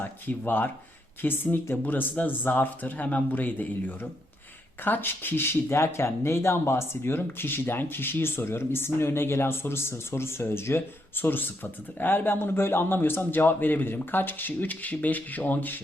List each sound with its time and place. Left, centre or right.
0.0 s speech: left